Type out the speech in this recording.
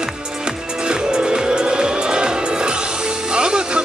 あまた。